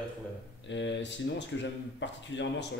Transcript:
Et sinon, ce que j'aime particulièrement sur